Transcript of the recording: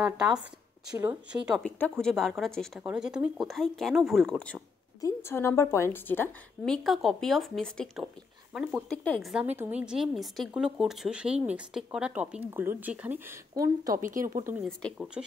Tough ছিল সেই টপিকটা খুঁজে বার করার চেষ্টা করো যে তুমি কোথায় কেন ভুল করছো। দেন 6 নম্বর পয়েন্ট যেটা, make a copy of mistake topic. মানে প্রত্যেকটা এক্সামে তুমি যে মিস্টেকগুলো করছো সেই মিস্টেক করা টপিকগুলো, যেখানে কোন টপিকের উপর তুমি মিস্টেক করছো।